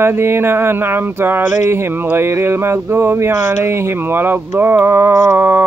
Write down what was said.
الذين أنعمت عليهم غير المغضوب عليهم ولا الضالين.